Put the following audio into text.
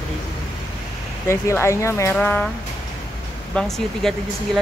Devil Eye-nya merah. Bang Siu 379.